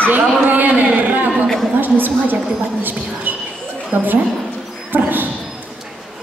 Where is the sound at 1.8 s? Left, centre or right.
Right.